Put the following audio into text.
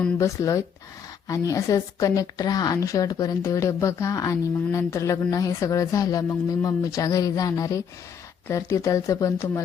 बसलोय. आणि असंच कनेक्ट राहा आणि शेवटपर्यंत व्हिडिओ बघा. आणि मग नंतर लग्न हे सगळं झालं, मग मी मम्मीच्या घरी जाणार आहे. तर तिथलचं पण तुम्हाला.